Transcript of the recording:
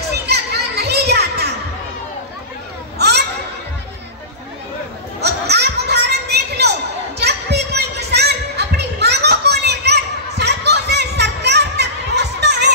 किसी का ध्यान नहीं जाता। और आप उदाहरण देख लो, जब भी कोई किसान अपनी मांगों को लेकर सड़कों से सरकार तक पहुंचता है।